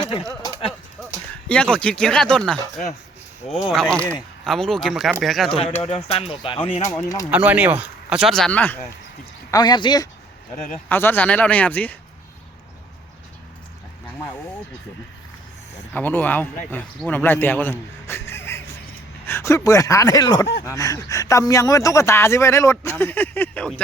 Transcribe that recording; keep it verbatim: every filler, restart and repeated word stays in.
อิหยังก็กินกินข้าต้นน่ะ เออโอ้ เอาเอา ได้นี่ เอามึงดูกินมะขามเปียกข้าต้น เดี๋ยวเดี๋ยวเดี๋ยว สั้นบ่ปาน เอานี่น้ำเอานี่น้ำ เอาหน่วยนี่บ่เอาช้อนสันมา เออ เอาแหบสิ เดี๋ยวเดี๋ยวเดี๋ยว เอาช้อนสันให้เราในแหบสิ ยังมาโอ้ผู้เสีย เอามึงดูเอาเออผู้น้ำลายแตกว่าซั่นเฮ้ยเปิดหาในรถ มามา ตำเมียงมันเป็นตุ๊กตาสิไปในรถ มา